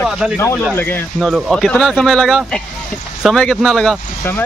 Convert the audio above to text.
9 लोग लगे हैं। 9 लोग। और कितना समय लगा? समय कितना लगा? समय।